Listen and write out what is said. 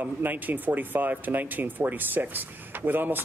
1945 to 1946, with almost